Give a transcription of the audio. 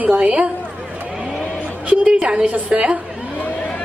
거예요? 힘들지 않으셨어요?